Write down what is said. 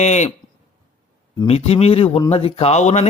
మితిమీరి ఉన్నది కావుననే.